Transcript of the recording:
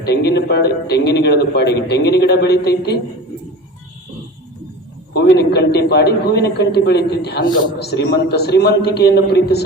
ತೆಂಗಿನ ಗಿಡದ ಪಾಡಿಗೆ ತೆಂಗಿನ ಗಿಡ ಬೆಳಿತೈತಿ, ಹೂವಿನ ಕಂಟಿ ಪಾಡಿಗೆ ಹೂವಿನ ಕಂಟಿ ಬೆಳಿತೈತಿ. ಹಂಗ ಶ್ರೀಮಂತ ಶ್ರೀಮಂತಿಕೆಯನ್ನು ಪ್ರೀತಿಸ.